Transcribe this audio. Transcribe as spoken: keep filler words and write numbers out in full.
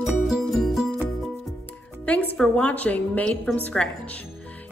Thanks for watching Made from Scratch.